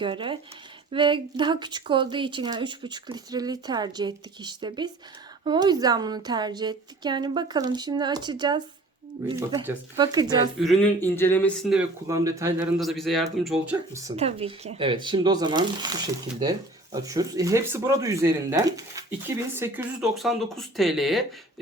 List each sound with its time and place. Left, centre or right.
0.0 s speech: centre
10.6 s speech: centre
12.0 s speech: centre
14.2 s speech: right; by 21.2 s centre